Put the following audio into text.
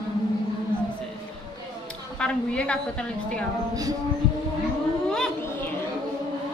Kareng guye kabotan lipstik aku.